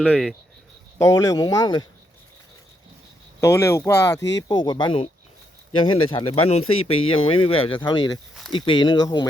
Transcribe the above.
เลย โตเร็วมากๆเลย โตเร็วกว่าที่ปลูกไว้บ้านนู้น ยังเห็นได้ชัดเลยบ้านนู้น4 ปียังไม่มีแววจะเท่านี้เลย อีกปีนึงก็คง